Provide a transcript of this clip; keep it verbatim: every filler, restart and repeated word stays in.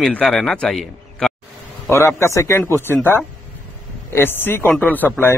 मिलता रहना चाहिए। और आपका सेकेंड क्वेश्चन था AC control supply.